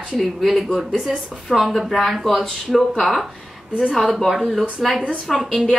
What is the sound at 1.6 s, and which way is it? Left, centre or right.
A woman's voice, centre.